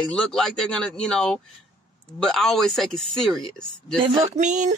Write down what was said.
They look like they're going to, you know, but I always take it serious. They look mean.